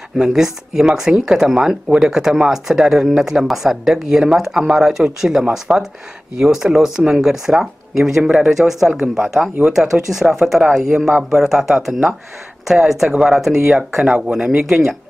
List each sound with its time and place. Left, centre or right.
0.2 s speech: centre
8.2 s speech: right
8.5 s speech: centre